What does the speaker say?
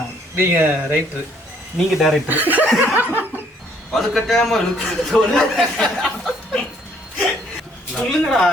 நீங்க ரைட்டர். நீங்க டைரக்டர். வலுக்கட்டாயமா இழுத்து. சொல்லுங்கடா.